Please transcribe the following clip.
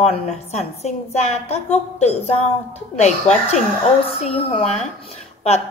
Còn sản sinh ra các gốc tự do, thúc đẩy quá trình oxy hóa và.